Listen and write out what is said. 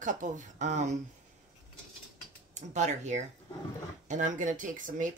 Cup of butter here, and I'm going to take some maple.